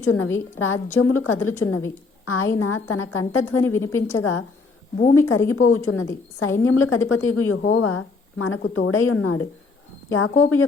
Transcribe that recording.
చున్నవి, రాజ్యములు కదులుచున్నవి. ఆయన తన కంఠధ్వని వినిపించగా భూమి కరిగిపోవుచున్నది. సైన్యములకు అధిపతియగు యెహోవా మనకు తోడై ఉన్నాడు. యాకోబు.